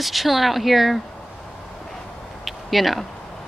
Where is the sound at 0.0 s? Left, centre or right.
Centre.